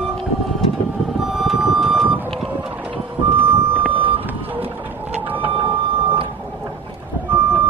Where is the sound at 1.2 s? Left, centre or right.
Centre.